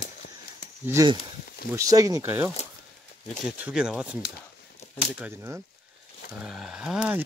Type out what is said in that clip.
이제 뭐 시작이니까요. 이렇게 두 개 나왔습니다. 현재까지는.